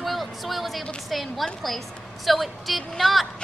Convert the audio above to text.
Soil was able to stay in one place, so it did not